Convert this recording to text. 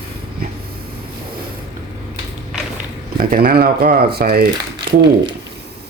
หลังจากนั้นเราก็ใส่คู่